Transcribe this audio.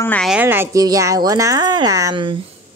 Con này là chiều dài của nó là.